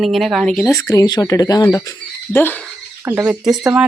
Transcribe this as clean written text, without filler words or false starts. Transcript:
ഇങ്ങനെ കാണിക്കുന്നത്. സ്ക്രീൻഷോട്ട് എടുക്കാൻ കണ്ടോ, ഇത് കണ്ടോ, വ്യത്യസ്തമായിട്ട്.